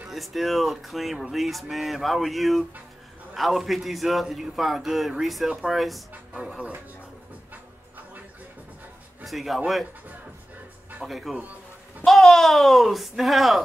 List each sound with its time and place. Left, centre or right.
0.1 s speech: centre
6.3 s speech: centre
9.2 s speech: centre
11.1 s speech: centre